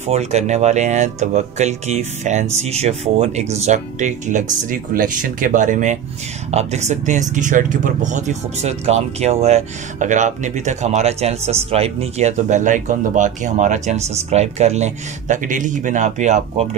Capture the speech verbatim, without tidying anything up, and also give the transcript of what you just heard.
Fold करने वाले हैं तवक्कल की fancy chiffon exotic luxury collection के बारे में। आप देख सकते हैं इसकी शर्ट के ऊपर बहुत ही खूबसूरत काम किया हुआ है। अगर आपने अभी तक हमारा चैनल सब्सक्राइब नहीं किया तो बेल आइकॉन दबा के हमारा चैनल सब्सक्राइब कर लें ताकि डेली की बिना पे आपको।